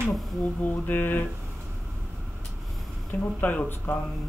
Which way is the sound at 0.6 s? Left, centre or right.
Left.